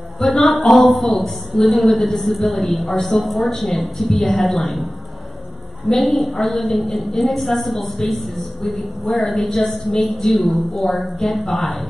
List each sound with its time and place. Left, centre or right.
0.2 s a woman's voice: centre
0.8 s a woman's voice: centre
5.9 s a woman's voice: centre